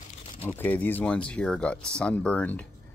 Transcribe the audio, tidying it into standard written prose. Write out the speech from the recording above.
Okay, these ones here got sunburned.